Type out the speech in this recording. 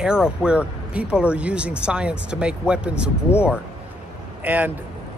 Era where people are using science to make weapons of war. And